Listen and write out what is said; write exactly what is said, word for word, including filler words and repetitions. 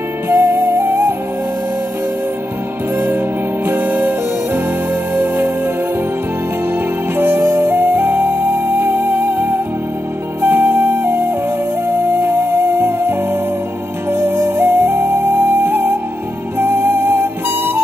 (no speech)